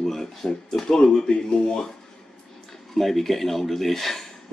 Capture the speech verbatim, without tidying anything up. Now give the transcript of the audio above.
Work. So the problem would be more maybe getting hold of this.